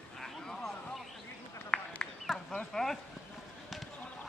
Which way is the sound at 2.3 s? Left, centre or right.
Centre.